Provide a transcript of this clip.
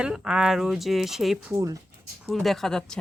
আর ওই যে সেই ফুল ফুল দেখা যাচ্ছে।